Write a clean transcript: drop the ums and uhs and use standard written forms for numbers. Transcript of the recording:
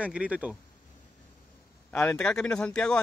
Tranquilito y todo. Al entrar al Camino de Santiago,